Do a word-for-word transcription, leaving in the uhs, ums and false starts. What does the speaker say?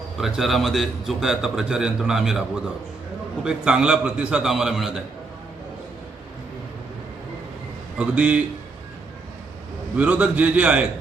प्रचारामध्ये जो काय आता प्रचार यंत्रणा आम्ही राबवत आहोत, खूप एक चांगला प्रतिसाद आम्हाला मिळत आहे. अगदी विरोधक जे जे आहेत.